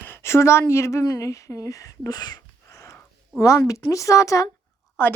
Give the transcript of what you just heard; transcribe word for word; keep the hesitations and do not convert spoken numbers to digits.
Şuradan yirmi dur. Ulan bitmiş zaten. Hadi.